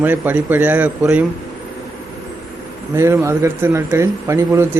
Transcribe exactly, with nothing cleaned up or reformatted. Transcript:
மழை படிப்படியாக குறையும். மேலும் அதுக்கடுத்த நாட்களில் பனிப்பொழிவு.